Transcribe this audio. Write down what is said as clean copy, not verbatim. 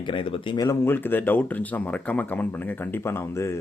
இதை பற்றி. மேலும் உங்களுக்கு இதை டவுட் இருந்துச்சுன்னா மறக்காமல் கமெண்ட் பண்ணுங்கள். கண்டிப்பாக நான் வந்து